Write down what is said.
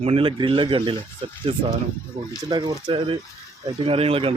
മുന്നിലെ ഗ്രില്ലൊക്കെ കണ്ടില്ലേ, സെറ്റ് സാധനം. ഒട്ടിച്ചിട്ടൊക്കെ കുറച്ച് ഒരു ലൈറ്റും കാര്യങ്ങളൊക്കെ ഉണ്ട്.